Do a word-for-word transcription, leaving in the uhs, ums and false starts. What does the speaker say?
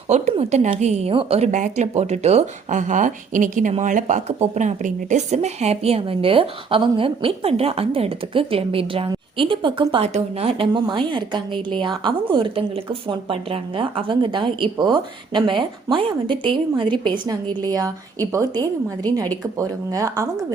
ஒட்டுமொத்த நகையையும் ஒரு பேக்கில் போட்டுட்டு, ஆஹா இன்னைக்கு நம்ம ஆளை பார்க்க போகிறோம் அப்படின்னுட்டு செம்ம ஹாப்பியாக வந்து அவங்க மீட் பண்ணுற அந்த இடத்துக்கு கிளம்பிடுறாங்க. இந்த பக்கம் பார்த்தோம்னா நம்ம மாயா இருக்காங்க இல்லையா, அவங்க ஒருத்தங்களுக்கு ஃபோன் பண்ணுறாங்க. அவங்க தான் இப்போது நம்ம மாயா வந்து தேவி மாதிரி பேசினாங்க இல்லையா, இப்போது தேவி மாதிரி நடிக்க போகிறவங்க அவங்க.